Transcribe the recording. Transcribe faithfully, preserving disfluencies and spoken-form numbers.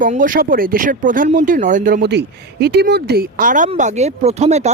বঙ্গ সফরে দেশের প্রধানমন্ত্রী নরেন্দ্র মোদী। ইতিমধ্যেই আরামবাগে প্রথমে তার।